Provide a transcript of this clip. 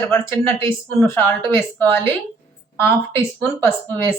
చిన్న tea spoon salt వేసుకోవాలి. Half tea spoon పసుపు.